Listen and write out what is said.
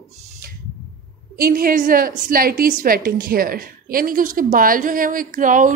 In his slightly sweating hair, यानी कि उसके बाल जो हैं वो एक क्राउड।